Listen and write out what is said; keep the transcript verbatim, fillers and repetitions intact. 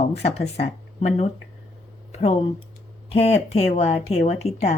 ของสรรพสัตว์ มนุษย์ พรหม เทพ เทวา เทวธิดา